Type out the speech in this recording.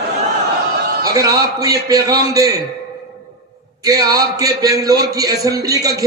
अगर आपको ये पैगाम दें कि आपके बेंगलोर की असेंबली का।